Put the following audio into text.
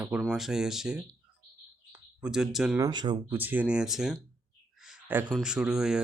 ঠাকুরমশাই এসে পুজোর জন্য সব গুছিয়ে নিয়েছে। এখন শুরু হয়ে।